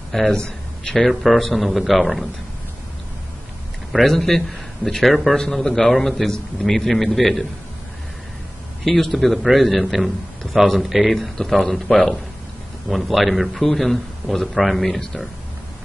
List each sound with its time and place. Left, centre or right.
0.3 s a man's voice: centre
1.0 s a man's voice: centre
3.9 s a man's voice: centre
8.8 s a man's voice: centre